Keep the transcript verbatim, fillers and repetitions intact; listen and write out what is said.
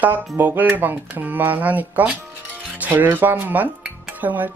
딱 먹을 만큼만 하니까 절반만 사용할게요.